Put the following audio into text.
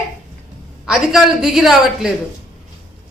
అధికారులు దిగి రావట్లేదు.